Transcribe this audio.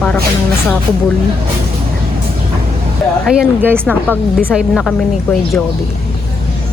Para ka nang nasa kubol. Ayan guys, nakapag-decide na kami ni Kuya Joby.